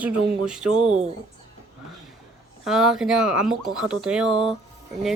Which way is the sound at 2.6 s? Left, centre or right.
Centre.